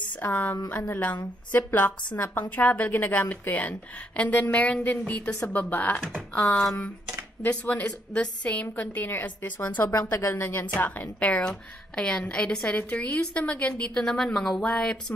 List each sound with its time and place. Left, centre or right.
0.2 s a woman's voice: left
7.4 s a woman's voice: left
8.7 s a woman's voice: left
10.1 s a woman's voice: left
11.4 s a woman's voice: centre